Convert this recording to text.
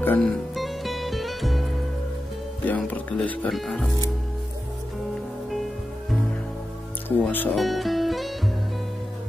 Kan yang bertuliskan Arab, kuasa Allah.